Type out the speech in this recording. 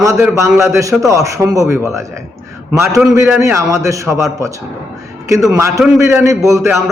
আমাদের বাংলাদেশে তো অসম্ভবই বলা যায়। মাটন বিরিয়ানি আমাদের সবার পছন্দ, কিন্তু মাটন বিরিয়ানি বলতে আমরা